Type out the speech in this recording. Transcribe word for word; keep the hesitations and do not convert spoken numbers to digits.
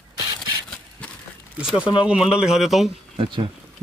इसका सर मैं आपको मंडल दिखा देता हूँ। अच्छा।